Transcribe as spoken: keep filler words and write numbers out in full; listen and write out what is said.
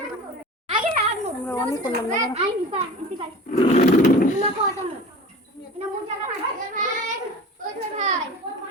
আমরা অনেক করলাম না।